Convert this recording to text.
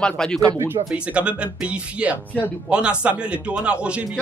Mal pas du Cameroun. C'est quand même un pays fier. Fier de quoi? On a Samuel Eto'o, on a Roger Milla.